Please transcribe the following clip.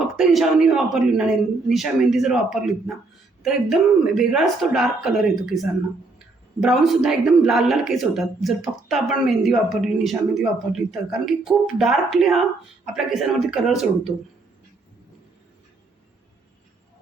फक्त निशा मेहंदी वापरली ना, निशा मेहंदी जर वापरलीत ना, तर एकदम वेगळाच तो डार्क कलर येतो केसांना. ब्राऊनसुद्धा एकदम लाल लाल केस होतात जर फक्त आपण मेहंदी वापरली, निशा मेहंदी वापरली तर, कारण की खूप डार्कली हा आपल्या केसांवरती कलर सोडतो.